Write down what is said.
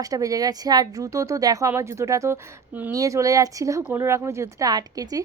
5টা বেজে গেছে। আর জুতো তো দেখো, আমার জুতোটা তো নিয়ে চলে যাচ্ছিলো, কোনো রকমের জুতোটা আটকেছি।